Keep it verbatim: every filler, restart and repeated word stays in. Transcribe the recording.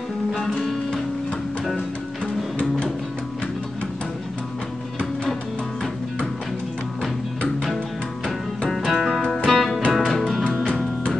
(no speech)